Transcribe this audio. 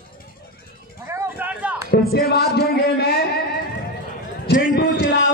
इसके बाद जो गेम है चिंटू चिलावा।